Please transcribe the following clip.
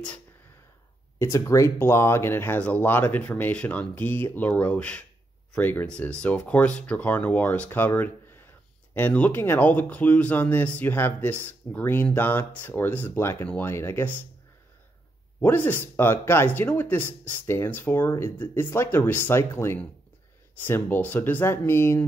It's a great blog, and it has a lot of information on Guy Laroche fragrances. So, of course, Drakkar Noir is covered. And looking at all the clues on this, you have this green dot, or this is black and white, I guess. What is this? Guys, do you know what this stands for? It's like the recycling symbol. So does that mean